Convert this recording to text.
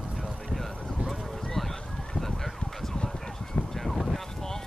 They got a rubber plug with that air compressor.